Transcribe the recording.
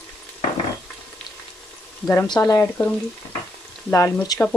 गरम मसाला ऐड करूँगी, लाल मिर्च का।